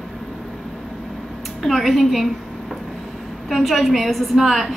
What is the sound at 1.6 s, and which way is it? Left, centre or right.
Speech, centre.